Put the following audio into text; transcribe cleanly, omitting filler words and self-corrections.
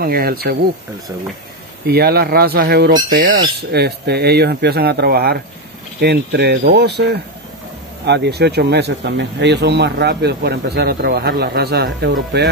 Es el cebú. El cebú. Y ya las razas europeas, ellos empiezan a trabajar entre 12 a 18 meses también. Ellos son más rápidos para empezar a trabajar, las razas europeas.